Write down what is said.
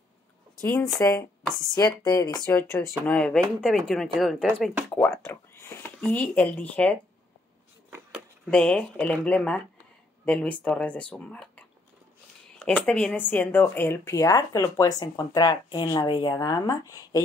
15, 17, 18, 19, 20, 21, 22, 23, 24. Y el dijet de el emblema de Luis Torres de su marca. Este viene siendo el PR, que lo puedes encontrar en La Bella Dama.